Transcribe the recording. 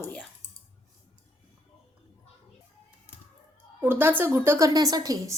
उडदाचं घुटं करण्यासाठी.